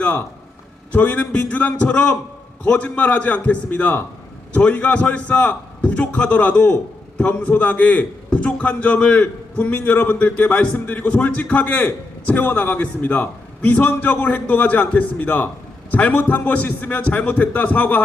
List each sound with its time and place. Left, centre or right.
0.9 s a man's voice: centre